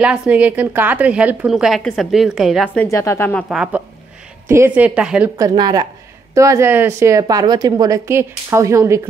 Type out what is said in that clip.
कैलाश ने गए कात्र हेल्प हुनु काय की सब कैलाश ने जाता था मा पाप तेच एकटा हेल्प करणारा. तो आज पार्वती बोले की हाव ह्यो लिख.